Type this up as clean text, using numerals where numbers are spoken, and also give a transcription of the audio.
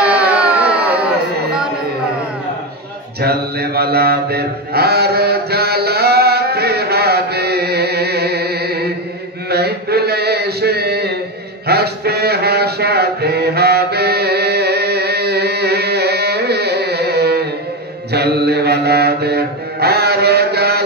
জ্বালনেওয়ালাদের আরো জ্বালাতে হবে, মেহফিলে এসে হাসতে হাসাতে হবে, জ্বালনেওয়ালাদের আরো।